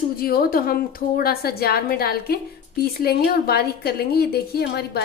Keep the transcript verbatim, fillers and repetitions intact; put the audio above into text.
सूजी हो तो हम थोड़ा सा जार में डाल के पीस लेंगे और बारीक कर लेंगे। ये देखिए हमारी।